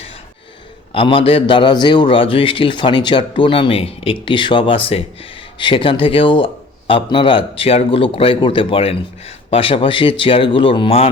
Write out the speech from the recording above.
আমাদের দারাজেও Raju steel furniture 2 নামে একটি শপ আছে, সেখান থেকেও আপনারা চেয়ারগুলো ক্রয় করতে পারেন। পাশাপাশি চেয়ারগুলোর মান।